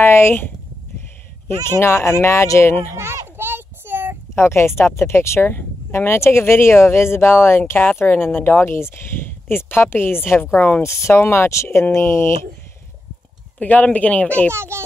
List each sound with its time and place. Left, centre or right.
0.0 s speech: left
1.6 s speech: left
2.9 s children playing: right
4.4 s speech: left
5.5 s speech: left
11.1 s speech: left
13.6 s speech: left
14.5 s speech: right